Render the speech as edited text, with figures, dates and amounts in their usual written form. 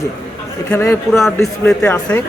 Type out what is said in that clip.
এখানে পুরা ডিসপ্লেতে আছে।